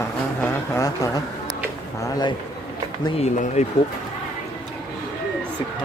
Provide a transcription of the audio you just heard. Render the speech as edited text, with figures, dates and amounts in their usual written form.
หาหาหาหา หาอะไร นี่เลยพุก